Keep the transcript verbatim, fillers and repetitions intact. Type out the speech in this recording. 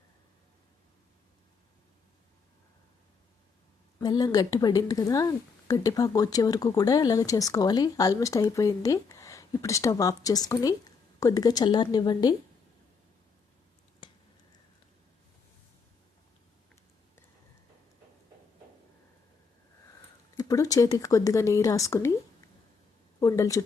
బెల్లం గట్టి పడింది కదా, గట్టిపాకు వచ్చే వరకు కూడా ఇలాగ చేసుకోవాలి. ఆల్మోస్ట్ అయిపోయింది. ఇప్పుడు స్టవ్ ఆఫ్ చేసుకుని కొద్దిగా చల్లారనివ్వండి. ఇప్పుడు చేతికి కొద్దిగా నెయ్యి రాసుకుని ఉండలు చుట్టు.